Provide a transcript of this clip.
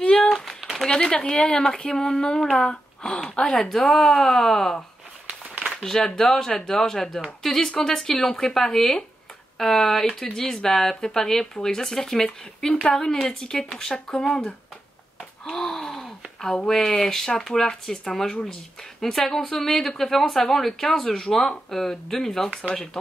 Bien. Regardez derrière, il y a marqué mon nom là. Oh, ah, j'adore. J'adore, j'adore, j'adore. Ils te disent quand est-ce qu'ils l'ont préparé. Ils te disent, bah, préparé pour Elisa. C'est-à-dire qu'ils mettent une par une les étiquettes pour chaque commande. Oh, ah ouais, chapeau l'artiste, hein, moi je vous le dis. Donc c'est à consommer de préférence avant le 15 juin 2020, ça va, j'ai le temps.